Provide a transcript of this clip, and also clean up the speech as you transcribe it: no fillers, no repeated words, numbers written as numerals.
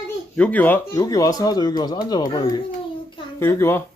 여기 와, 여기 와서 하자. 여기 와서 앉아봐봐, 여기. 그냥 이렇게 앉아. 여기 와.